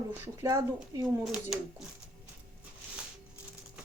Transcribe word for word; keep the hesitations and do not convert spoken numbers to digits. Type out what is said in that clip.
В шухляду і в морозилку.